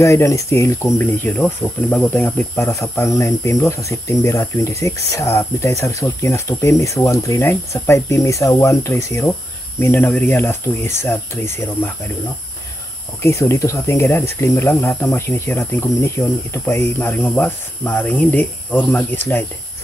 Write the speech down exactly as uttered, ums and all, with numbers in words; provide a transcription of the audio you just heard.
Guide and steel combination do. So panibago tayong update para sa pang nine P M do sa September twenty-six. Uh, update tayo sa result kinas two P M is one three nine, sa five P M is uh, one three zero, Mindanao area last two is uh, three zero mga kaidol, no. Okay, so dito sa ating guide, disclaimer lang, lahat ng mga sinishare nating combination, ito pa ay maaaring mabas, maaaring hindi, or mag-slide.